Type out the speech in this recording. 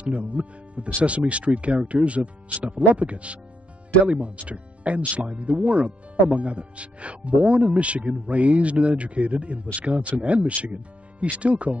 Known for the Sesame Street characters of Snuffleupagus, Deli Monster, and Slimy the Worm, among others. Born in Michigan, raised and educated in Wisconsin and Michigan, he still calls